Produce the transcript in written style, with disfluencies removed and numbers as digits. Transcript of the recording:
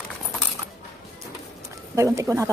Buy one take one ata.